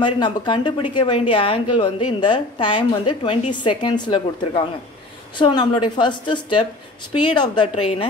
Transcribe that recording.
மாதிரி நம்ம கண்டுபிடிக்க வேண்டிய ஆங்கிள் வந்து இந்த டைம் வந்து 20 செகண்ட்ஸில் கொடுத்துருக்காங்க. ஸோ நம்மளுடைய first step speed of the ட்ரெயினை.